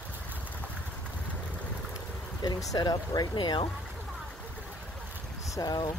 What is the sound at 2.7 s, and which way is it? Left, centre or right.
Speech, left.